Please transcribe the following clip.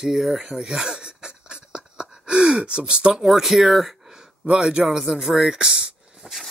Here, I got some stunt work here by Jonathan Frakes.